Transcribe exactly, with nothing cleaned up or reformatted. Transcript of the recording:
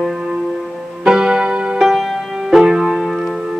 (no speech)